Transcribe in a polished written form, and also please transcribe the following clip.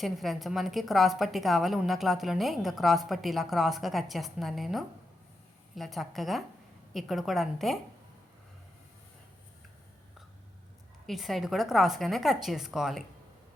Friends, మనకి cross పట్టి కావాలి ఉన్న క్లాత్లోనే. ఇంకా క్రాస్ పట్టి ఇలా క్రాస్గా కట్ చేస్తున్నాను నేను ఇలా చక్కగా. ఇక్కడ కూడా అంతే, ఇటు సైడ్ కూడా క్రాస్గానే కట్ చేసుకోవాలి.